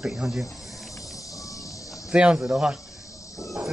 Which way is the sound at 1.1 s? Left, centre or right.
Left.